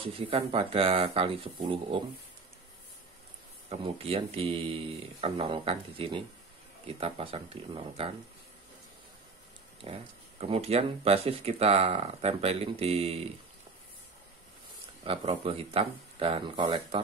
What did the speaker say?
Posisikan pada kali 10 ohm, kemudian di nolkan di sini, kita pasang di nolkan ya. Kemudian basis kita tempelin di probe hitam dan kolektor.